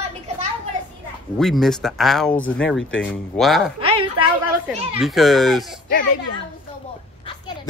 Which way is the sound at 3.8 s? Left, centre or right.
Centre.